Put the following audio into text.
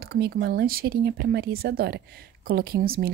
Comigo uma lancheirinha pra Maria Isadora. Coloquei uns mini.